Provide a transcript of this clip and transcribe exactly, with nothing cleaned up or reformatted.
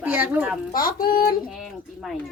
เปียกลูก ป้าปืน แห้งปีใหม่